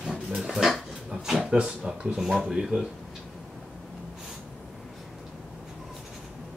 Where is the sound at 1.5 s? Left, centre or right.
Right.